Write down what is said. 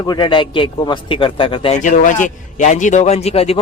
कुठे duck cake मस्ती करता करता. यांची दोघांची कधी पण.